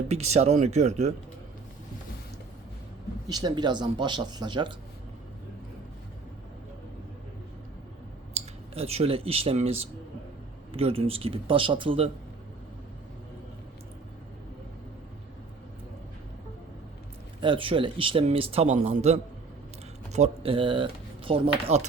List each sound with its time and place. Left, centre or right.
0.1 s a man's voice: right
3.2 s a man's voice: centre
8.3 s a man's voice: right
17.4 s a man's voice: right